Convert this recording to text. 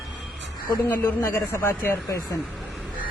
കൊടുങ്ങല്ലൂർ നഗരസഭാ ചെയർപേഴ്സൺ.